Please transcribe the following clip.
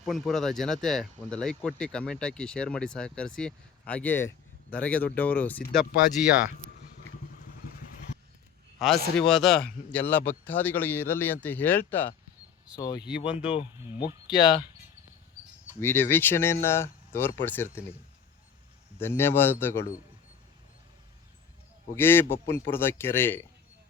ಬಪ್ಪನ್ಪುರದ ಜನತೆ ಒಂದು ಲೈಕ್ ಕೊಟ್ಟು, ಕಮೆಂಟ್ ಹಾಕಿ, ಶೇರ್ ಮಾಡಿ ಸಹಕರಿಸಿ. ಹಾಗೆ ದರಗೆ ದೊಡ್ಡವರು ಸಿದ್ದಪ್ಪಾಜಿಯ ಆಶೀರ್ವಾದ ಎಲ್ಲ ಭಕ್ತಾದಿಗಳಿಗೆ ಇರಲಿ ಅಂತ ಹೇಳ್ತಾ, ಸೊ ಈ ಒಂದು ಮುಖ್ಯ ವಿಡಿಯೋ ವೀಕ್ಷಣೆಯನ್ನು ತೋರ್ಪಡಿಸಿರ್ತೀನಿ. ಧನ್ಯವಾದಗಳು. ಹೊಗೆ ಬಪ್ಪನ್ಪುರದ ಕೆರೆ.